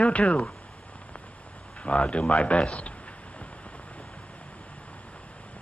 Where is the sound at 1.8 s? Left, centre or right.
Left.